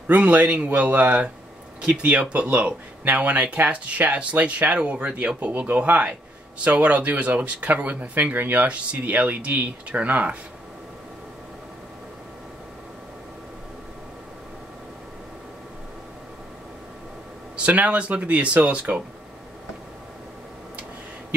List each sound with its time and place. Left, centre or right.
0.0 s speech: right
3.1 s speech: right
8.6 s speech: right
17.6 s speech: right